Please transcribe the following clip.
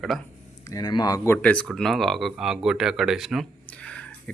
ఇక్కడ నేనేమో ఆకు కొట్టేసుకుంటున్నా, ఆకు కొట్టి అక్కడ వేసిన.